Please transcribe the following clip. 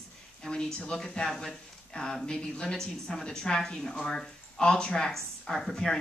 And we need to look at that with maybe limiting some of the tracking, or all tracks are preparing.